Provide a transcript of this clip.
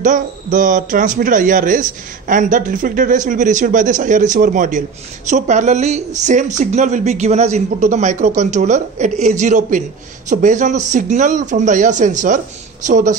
The transmitted IR rays, and that reflected rays will be received by this IR receiver module. So parallelly, same signal will be given as input to the microcontroller at A0 pin. So based on the signal from the IR sensor, so the